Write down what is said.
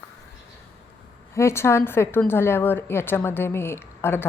हे छान फेटून झाल्यावर याच्यामध्ये मी अर्धा.